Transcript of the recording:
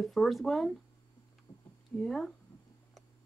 The first one. Yeah.